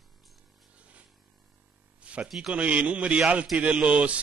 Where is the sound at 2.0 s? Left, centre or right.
Right.